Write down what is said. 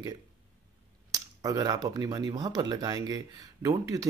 अगर आप अपनी मनी वहां पर लगाएंगे, don't you think?